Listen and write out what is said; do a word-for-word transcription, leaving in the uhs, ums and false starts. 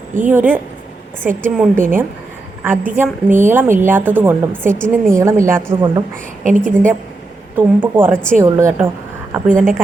ഈ ഒരു സെറ്റ് മുണ്ടിന് അധികം നീളമില്ലാത്തത് കൊണ്ടും സെറ്റിന് നീളമില്ലാത്തത് കൊണ്ടും എനിക്കിതിന്റെ തുമ്പ് കുറച്ചേ ഉള്ളൂ കേട്ടോ. അപ്പോൾ ഇതിന്റെ.